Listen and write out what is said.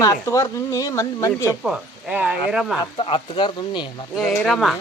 అత్తగారు దున్ని మంది మంది. చెప్పు. ఈరమ్మ. అత్తగారు దున్ని. ఈరమ్మ.